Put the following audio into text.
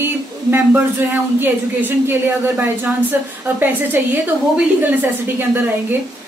Members जो हैं उनकी एजुकेशन के लिए अगर बाय चांस पैसे चाहिए तो वो भी लीगल नेसेसिटी के अंदर आएंगे।